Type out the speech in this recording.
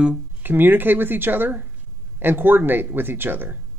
communicate with each other and coordinate with each other.